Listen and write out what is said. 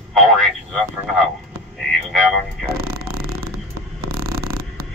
4 inches up from the hole. Easing down on your tail.